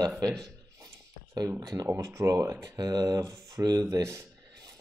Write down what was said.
Surface. So we can almost draw a curve through this.